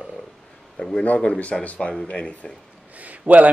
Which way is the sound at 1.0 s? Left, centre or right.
Left.